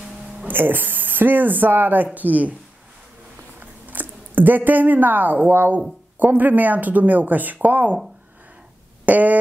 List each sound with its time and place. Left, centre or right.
0.5 s speech: right
3.5 s speech: right
9.0 s a sound: right